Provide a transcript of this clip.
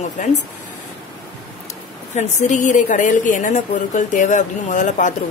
Friends, சிறுகீரை கடையலுக்கு என்னென்ன பொருட்கள் தேவை அப்படின்னு முதல்ல பார்த்துருவோம்.